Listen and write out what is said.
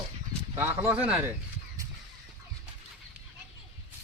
દાખલો છે ને અરે.